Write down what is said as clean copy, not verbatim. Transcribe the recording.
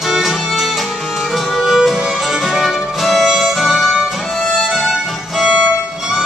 (no speech)